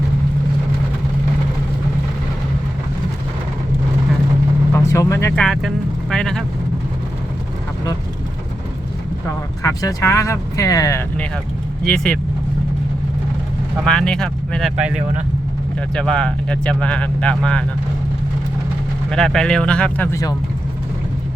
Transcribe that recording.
ก็ชมบรรยากาศกันไปนะครับ ขับรถ ก็ขับช้าๆครับ แค่นี่ครับ20ประมาณนี้ครับ ไม่ได้ไปเร็วเนาะเดี๋ยวจะว่าเดี๋ยวจะมาดราม่าเนาะ ไม่ได้ไปเร็วนะครับท่านผู้ชม